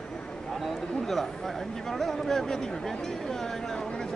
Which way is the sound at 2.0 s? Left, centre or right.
Centre.